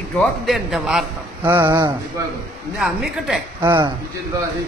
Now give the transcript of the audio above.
ढोक दे ने वार्ता। हाँ, हाँ। ने हमें कटे? हाँ।